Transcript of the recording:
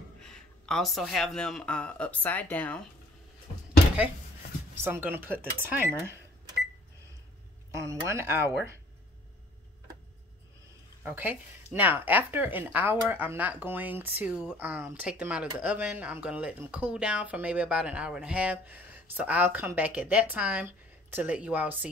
I also have them upside down. Okay, so I'm going to put the timer on 1 hour. Okay, now after an hour, I'm not going to take them out of the oven. I'm going to let them cool down for maybe about an hour and a half. So I'll come back at that time to let you all see.